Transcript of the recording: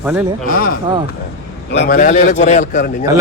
മലയാളി. മലയാളികളെ കുറെ ആൾക്കാരുണ്ട്. ഇങ്ങനെ.